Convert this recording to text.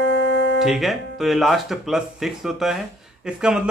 ठीक है, तो ये लास्ट +6 होता है। इसका मतलब।